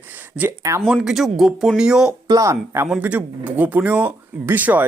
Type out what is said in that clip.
যে এমন কিছু গোপনীয় প্ল্যান, এমন কিছু গোপনীয় বিষয়।